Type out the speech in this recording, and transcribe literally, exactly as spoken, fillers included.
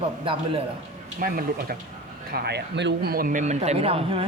แบบดำไปเลยเหรอ ไม่มันหลุดออกจากถ่ายอ่ะ ไม่รู้มันมัน แต่ เต็ม ไม่ดำใช่ไหม?